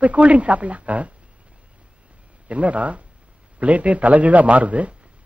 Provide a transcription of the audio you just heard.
போய் cool drink சாப்பிடலாம். என்னடா பிளேட்டே தலைகீழா மாறுது?